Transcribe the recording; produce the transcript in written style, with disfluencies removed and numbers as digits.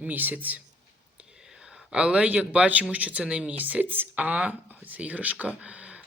Місяць. Але як бачимо, що це не місяць, а ця іграшка.